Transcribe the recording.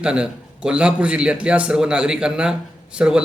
निमित्तानं कोल्हापूर जिल्ह्यातल्या सर्व नागरिकांना, सर्व.